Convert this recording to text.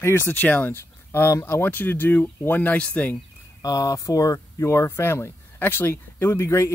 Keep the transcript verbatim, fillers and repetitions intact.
Here's the challenge. Um, I want you to do one nice thing uh, for your family. Actually, it would be great.